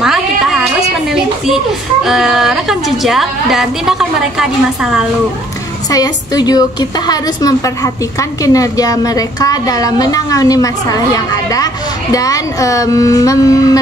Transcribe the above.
Kita harus meneliti rekam jejak dan tindakan mereka di masa lalu. Saya setuju, kita harus memperhatikan kinerja mereka dalam menangani masalah yang ada dan.